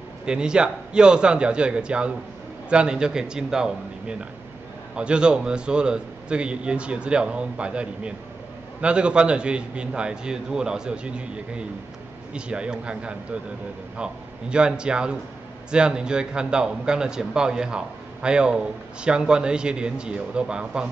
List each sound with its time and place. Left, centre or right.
0.2 s a man's voice: centre